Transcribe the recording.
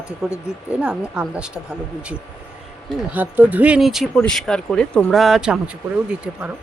করে দিতে না আমি আন্দাজটা ভালো বুঝি। হাত তো ধুয়ে নিয়েছি পরিষ্কার করে, তোমরা চামচে করেও দিতে পারো।